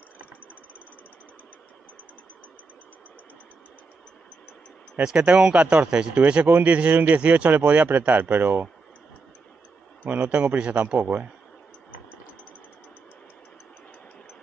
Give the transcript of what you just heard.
Es que tengo un 14, si tuviese con un 16 o un 18 le podía apretar, pero bueno, no tengo prisa tampoco, ¿eh?